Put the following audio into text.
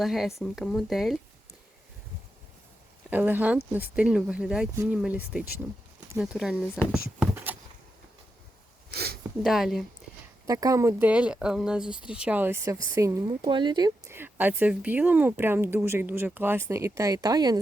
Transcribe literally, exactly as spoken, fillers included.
Легесенька модель. Елегантно, стильно виглядають, мінімалістично. Натуральна замша. Далі. Така модель у нас зустрічалася в синьому кольорі, а це в білому, прям дуже-дуже класно і та, і та. Я не